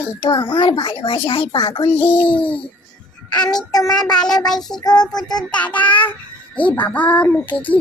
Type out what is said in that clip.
এই তো আমার ভালোবাসায় পাগল রে। আমি তোমার ভালোবাসি গো পুতুল দাদা। এই বাবা, মুখে কি।